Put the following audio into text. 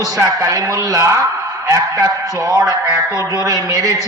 মুসা কালিমুল্লাহ একটা চড় এত জোরে মেরেছে।